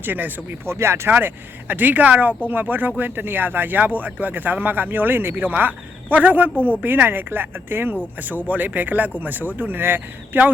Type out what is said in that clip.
ချင်တယ်ဆိုပြီးဖော်ပြထားတယ်။အဓိကတော့ပုံမှန်ပွဲထွက်ခွင့်တနေရာသာရဖို့အတွက်ကစားသမားကမျှော်လင့်နေပြီးတော့မှပွဲထွက်ခွင့်ပုံမှန်ပေးနိုင်တဲ့ကလပ်အသင်းကိုမဆိုပေါ့လေဘယ်ကလပ်ကိုမဆိုသူ့အနေနဲ့ပြောင်း